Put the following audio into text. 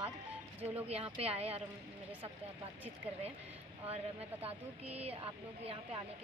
जो लोग यहाँ पे आए और मेरे साथ बातचीत कर रहे हैं। और मैं बता दूं कि आप लोग यहाँ पे आने के।